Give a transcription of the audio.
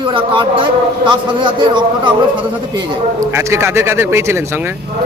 ওরা কার্ড দেয়, তার সাথে সাথে রক্তটা আমরা সাথে সাথে পেয়ে যাই। আজকে কাদের কাদের পেয়েছিলেন সঙ্গে?